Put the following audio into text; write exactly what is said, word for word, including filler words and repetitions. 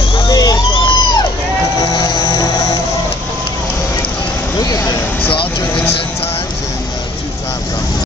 Look at that. So I'll drink it ten times and uh, two times I'm.